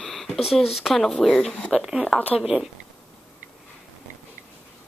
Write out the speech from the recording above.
This is kind of weird, but I'll type it in.